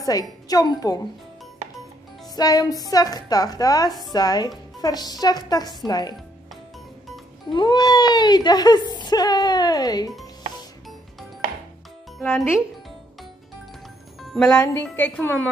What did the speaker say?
Sy chomp hom. Sny hom sigtig, daar sy. Versigtig sny. Mooi, daar sy. Melandi? Melandi, kyk vir mamma.